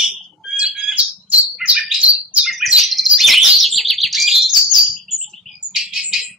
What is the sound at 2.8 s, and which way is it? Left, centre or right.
Bird, centre.